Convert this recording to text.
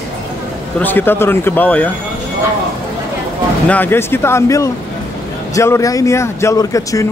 Terus kita turun ke bawah ya. Nah guys, kita ambil jalur yang ini ya, jalur ke Tsuen